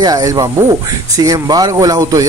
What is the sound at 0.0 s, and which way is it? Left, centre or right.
Speech, right.